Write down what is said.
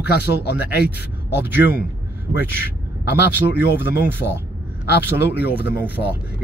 Newcastle on the 8th of June, which I'm absolutely over the moon for. Absolutely over the moon for.